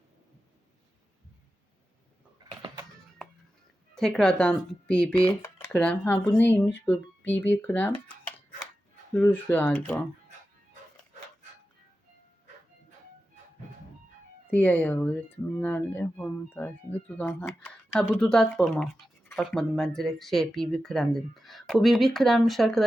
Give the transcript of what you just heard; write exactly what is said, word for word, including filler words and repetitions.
Tekrardan B B krem. Ha bu neymiş bu B B krem? Ruj galiba. Diğer yağlı vitaminlerle hormon sayesinde dudak. Ha, ha bu dudak balmı. Bakmadım ben direkt şey B B krem dedim. Bu B B kremmiş arkadaşlar.